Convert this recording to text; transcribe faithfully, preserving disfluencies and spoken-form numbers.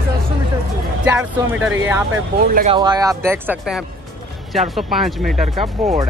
चार सौ मीटर। चार सौ मीटर। ये यहाँ पे बोर्ड लगा हुआ है, आप देख सकते हैं चार सौ पाँच मीटर का बोर्ड।